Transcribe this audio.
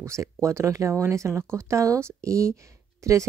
Puse 4 eslabones en los costados y 3